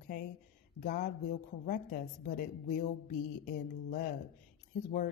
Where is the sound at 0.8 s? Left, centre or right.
Centre.